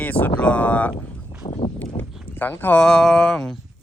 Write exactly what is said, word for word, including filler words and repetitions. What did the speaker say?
นี่สุดหล่อ สังทอง